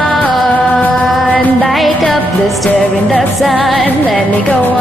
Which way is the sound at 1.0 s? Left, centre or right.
Centre.